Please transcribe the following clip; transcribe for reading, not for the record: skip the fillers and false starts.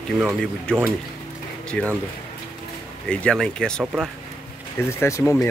Aqui meu amigo Johnny tirando aí de Alenquer só pra registrar esse momento.